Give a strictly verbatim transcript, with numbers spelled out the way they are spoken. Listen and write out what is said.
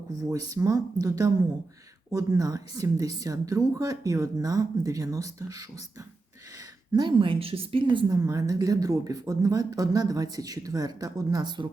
Восьма, додамо одна сімдесят друга і одна дев'яносто шоста. Найменший спільний знаменник для дробів одна двадцять четверта, одна сорок.